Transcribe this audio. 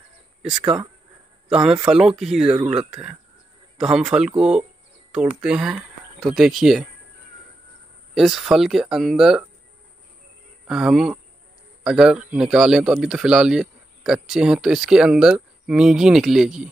इसका, तो हमें फलों की ही ज़रूरत है। तो हम फल को तोड़ते हैं तो देखिए इस फल के अंदर हम अगर निकालें तो अभी तो फ़िलहाल ये कच्चे हैं, तो इसके अंदर मीगी निकलेगी।